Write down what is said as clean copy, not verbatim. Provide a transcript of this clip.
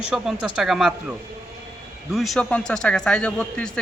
250 টাকা মাত্র, 250 টাকা। সাইজ 32।